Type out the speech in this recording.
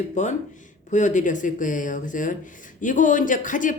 몇 번 보여드렸을 거예요. 그래서 이거 이제 가지.